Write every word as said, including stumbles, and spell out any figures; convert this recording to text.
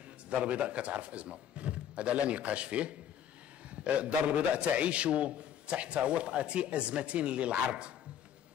الدار البيضاء كتعرف أزمة، هذا لا نقاش فيه. الدار البيضاء تعيش تحت وطأة أزمة للعرض.